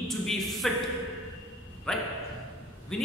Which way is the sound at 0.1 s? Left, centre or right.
Centre.